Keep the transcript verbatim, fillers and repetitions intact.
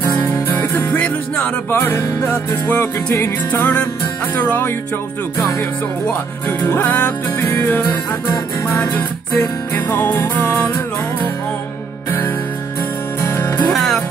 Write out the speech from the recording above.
It's a privilege, not a burden, that this world continues turning. After all, you chose to come here, so what do you have to fear? I don't mind just sitting home all alone. Have